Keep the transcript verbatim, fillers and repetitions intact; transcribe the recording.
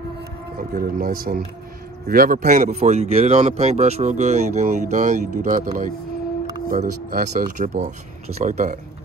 I'll get it nice and, if you ever paint it before, you get it on the paintbrush real good, and then when you're done, you do that to like let this excess drip off, just like that.